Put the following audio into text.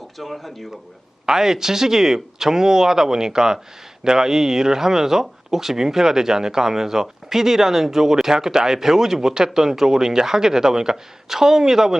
걱정을 한 이유가 뭐야? 아예 지식이 전무하다 보니까 내가 이 일을 하면서 혹시 민폐가 되지 않을까 하면서 PD라는 쪽으로 대학교 때 아예 배우지 못했던 쪽으로 이제 하게 되다 보니까 처음이다 보니까.